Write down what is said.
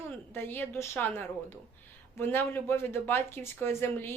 Дає душа народу. Вона в любові до батьківської землі.